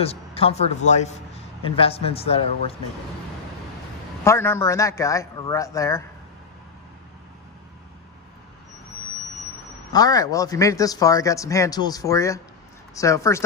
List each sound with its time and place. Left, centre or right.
0.0 s speech: left
4.2 s speech: centre
9.9 s speech: centre